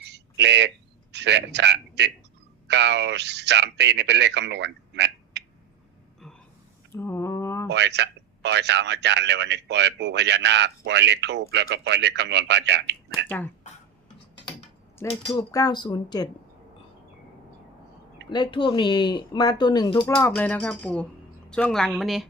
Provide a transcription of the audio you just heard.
เลข 934 นี่เป็นเลขคำนวณนะ อ๋อ ปล่อยสามอาจารย์เลยวันนี้ ปล่อยปู่พญานาค ปล่อยเลขธูป แล้วก็ปล่อยเลขคำนวณพระอาจารย์นะ จ้ะ เลขธูป 907 เลขธูปนี่มาตัวหนึ่งทุกรอบเลยนะคะปู่ ช่วงหลังมานี่